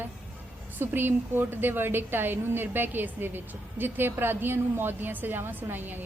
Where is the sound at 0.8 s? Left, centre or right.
Right.